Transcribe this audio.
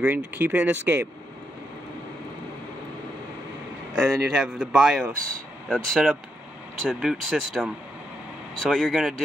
You're going to keep hitting escape. And then you'd have the BIOS. It's set up to boot system. So what you're going to